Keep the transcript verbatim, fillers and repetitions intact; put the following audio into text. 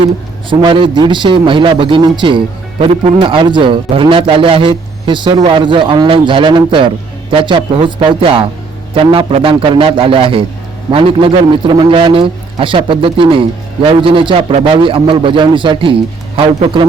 सुमारे दीडशे महिला भगिनींचे परिपूर्ण अर्ज भरण्यात आले आहेत. हे सर्व अर्ज ऑनलाईन झाल्यानंतर त्याच्या पोहोचपावत्या त्यांना प्रदान करण्यात आल्या आहेत. माणिकनगर मित्रमंडळाने अशा पद्धतीने या योजनेच्या प्रभावी अंमलबजावणीसाठी हा उपक्रम.